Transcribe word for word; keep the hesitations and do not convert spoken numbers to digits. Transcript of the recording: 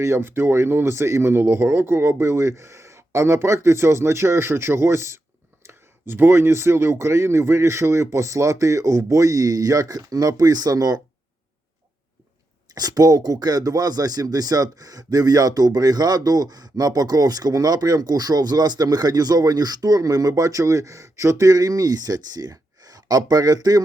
В теорії, ну, це і минулого року робили. А на практиці означає, що чогось Збройні сили України вирішили послати в бої, як написано з полку К два за сімдесят дев'яту бригаду на Покровському напрямку, що, власне, механізовані штурми ми бачили чотири місяці. А перед тим